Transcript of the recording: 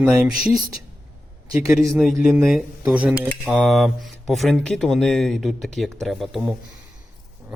На М6, тільки різної длини, довжини, а по френкіту вони йдуть такі, як треба. Тому.